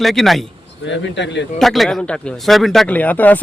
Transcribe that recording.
की नाही? टाकले का? सोयाबीन टाकले. आता असं.